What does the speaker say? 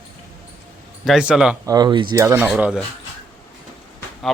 Guys, ચલો હવે હોઈ જઈએ, આ તો નવરો હતો.